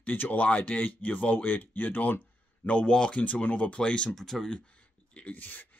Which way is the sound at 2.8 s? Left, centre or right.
Left.